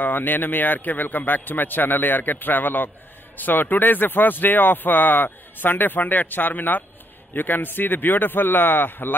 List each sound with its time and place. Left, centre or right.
0.0 s speech: left